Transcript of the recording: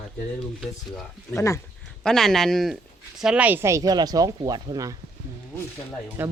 อาจจะได้ลุงแต่เสือ ปานนั้น ปานนั้นนั่น สไลด์ใส่เทื่อละสองขวดเพิ่นว่า โอ้ย สไลด์